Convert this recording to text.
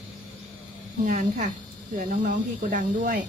งานค่ะเผื่อน้องๆที่โกดังด้วย